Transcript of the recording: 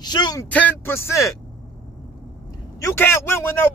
Shooting 10%. You can't win with no.